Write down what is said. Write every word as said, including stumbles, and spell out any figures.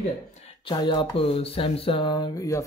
है, चाहे आप सैमसंग या।